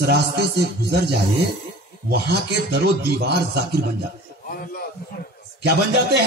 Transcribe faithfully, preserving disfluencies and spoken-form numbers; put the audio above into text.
रास्ते से गुजर जाए वहां के दरो दीवार जाकिर बन जाते हैं। क्या बन जाते हैं?